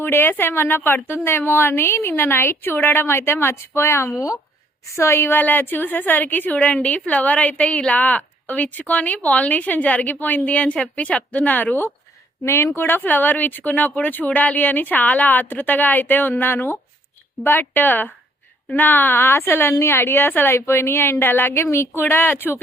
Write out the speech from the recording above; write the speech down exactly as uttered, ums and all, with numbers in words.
Two days ఏమన్నా పడుతుందేమో అని నిన్న నైట్ చూడడం అయితే మర్చిపోయాము. సో ఇవాళ చూసేసరికి చూడండి, ఫ్లవర్ అయితే ఇలా విచ్చుకొని పాలినేషన్ జరిగిపోయింది అని చెప్పి చెప్తున్నారు. నేను కూడా ఫ్లవర్ విచ్చుకున్నప్పుడు చూడాలి అని చాలా ఆతృతగా అయితే ఉన్నాను. బట్ నా ఆశలన్నీ అడియాసలు అయిపోయినాయి. అండ్ అలాగే మీకు కూడా చూపి.